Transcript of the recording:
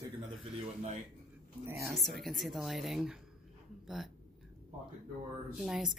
Take another video at night. Yeah, so we can see the lighting. But pocket doors. Nice.